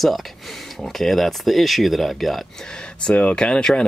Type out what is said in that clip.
Suck. Okay, that's the issue that I've got. So kind of trying to